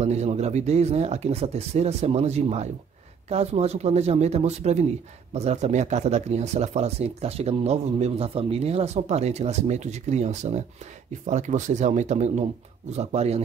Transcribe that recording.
Planejando gravidez, né? Aqui nessa terceira semana de maio. Caso não haja um planejamento, é bom se prevenir. Mas ela também, a carta da criança, ela fala assim que está chegando novos membros da família em relação ao parente, nascimento de criança, né? E fala que vocês realmente também, não, os aquarianos,